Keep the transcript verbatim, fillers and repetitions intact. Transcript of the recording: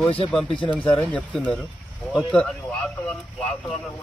పోసే పంపించినాం సార్ అని చెప్తున్నారు. ఒక్క అది వాస్తవం వాస్తవంగా.